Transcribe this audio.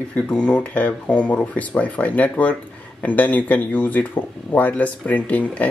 If you do not have home or office Wi-Fi network, and then you can use it for wireless printing.